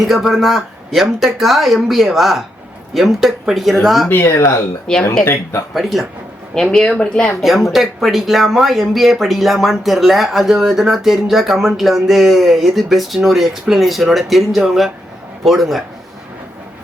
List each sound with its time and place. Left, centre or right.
0.0 s speech: centre
4.1 s speech: left
4.9 s speech: centre
5.2 s speech: left
5.7 s speech: centre
6.5 s speech: centre
7.4 s speech: centre